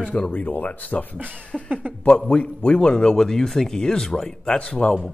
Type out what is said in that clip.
Going to read all that stuff. But we want to know whether you think he is right. That's how.